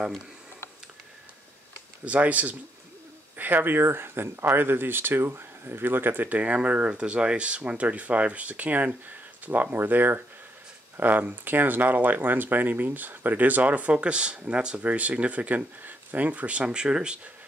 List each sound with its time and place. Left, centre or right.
2.0 s speech: right
3.3 s speech: right; by 17.2 s centre